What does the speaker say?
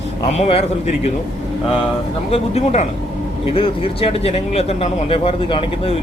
അമ്മ വേറെ സ്ഥലത്തിരിക്കുന്നു. നമുക്ക് ബുദ്ധിമുട്ടാണ്. ഇത് തീർച്ചയായിട്ടും ജനങ്ങളിൽ എത്തേണ്ടതാണ്. വന്ദേ ഭാരത് കാണിക്കുന്നത്.